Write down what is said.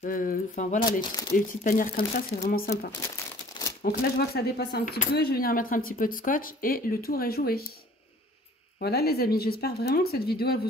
Enfin voilà, les petites panières comme ça, c'est vraiment sympa. Donc là, je vois que ça dépasse un petit peu. Je vais venir mettre un petit peu de scotch et le tour est joué. Voilà les amis, j'espère vraiment que cette vidéo elle vous